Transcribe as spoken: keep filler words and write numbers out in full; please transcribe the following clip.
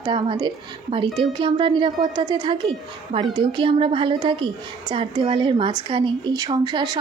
আমাদের বাড়িতেও কি আমরা নিরাপত্তাতে থাকি? বাড়িতেও কি আমরা ভালো থাকি? চার দেওয়ালের মাঝখানে এই সংসার।